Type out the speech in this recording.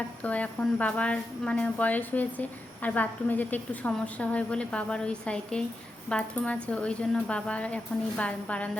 তো এখন বাবার মানে বয়স হয়েছে, আর বাথরুমে যেতে একটু সমস্যা হয় বলে বাবার ওই সাইডেই বাথরুম আছে, ওই জন্য বাবা এখন এই বারান্দা।